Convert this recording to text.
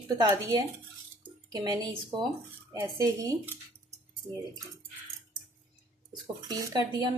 बता दी है कि मैंने इसको ऐसे ही, ये देखें, इसको पील कर दिया।